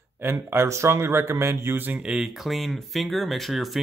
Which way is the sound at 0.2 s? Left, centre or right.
Right.